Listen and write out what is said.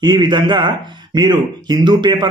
ఈ విధంగా మీరు హిందూ పేపర్.